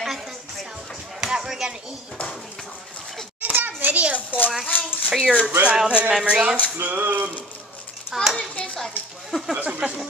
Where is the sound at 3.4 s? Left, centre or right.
Right.